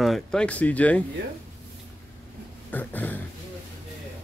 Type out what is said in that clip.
All right, thanks, CJ. Yeah.